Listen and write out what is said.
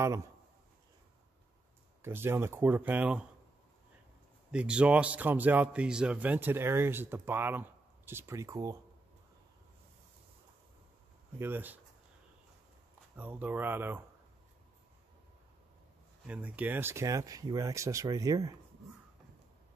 Bottom. Goes down the quarter panel. The exhaust comes out these vented areas at the bottom, which is pretty cool. Look at this. Eldorado. And the gas cap you access right here.